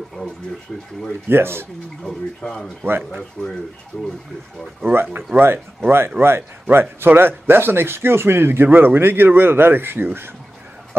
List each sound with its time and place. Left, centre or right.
0.2 s speech: left
1.3 s speech: right
2.0 s speech: centre
3.4 s speech: left
4.9 s speech: right